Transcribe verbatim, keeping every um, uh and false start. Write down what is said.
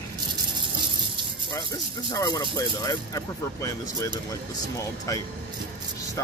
Well, this, this is how I want to play, though. I, I prefer playing this way than like the small, tight style.